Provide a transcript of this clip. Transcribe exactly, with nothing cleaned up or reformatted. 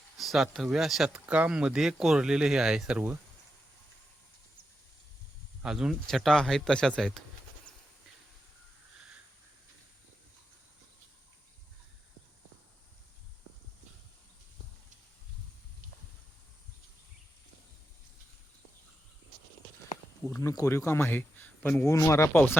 सातव्या शतकामध्ये कोरलेले हे आहे सर्व. अजून छटा आहेत तशाच आहेत. पूर्ण कोरीव काम आहे, पण ऊन वारा पावसा.